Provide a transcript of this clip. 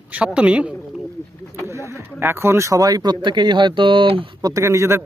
সপ্তমী। এখন সবাই প্রত্যেকেই হয়তো প্রত্যেকে নিজেদের।